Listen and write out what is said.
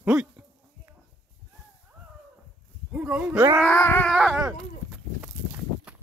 Uy. ¡Ah!